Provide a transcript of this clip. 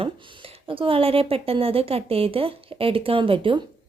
നമുക്ക് വളരെ പെട്ടെന്ന് അത് കട്ട് ചെയ്ത് എടുക്കാൻ പറ്റും.